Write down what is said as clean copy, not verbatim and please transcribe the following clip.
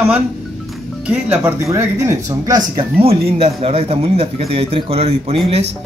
Que la particularidad que tienen son clásicas, muy lindas, la verdad que están muy lindas. Fíjate que hay tres colores disponibles.